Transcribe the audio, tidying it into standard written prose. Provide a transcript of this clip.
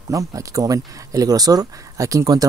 ¿no? Aquí como ven el grosor, aquí encontramos.